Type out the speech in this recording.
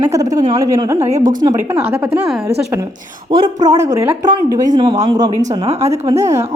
எனக்கு அதை பற்றி கொஞ்சம் நாலேஜ் வேணும்னா நிறைய புக்ஸ் நான் படிப்பேன். நான் அதை பற்றி நான் ரிசர்ச் பண்ணுவேன். ஒரு ப்ராடக்ட், ஒரு எலக்ட்ரானிக் டிவைஸ் நம்ம வாங்குறோம் அப்படின்னு சொன்னால் அதுக்கு வந்து.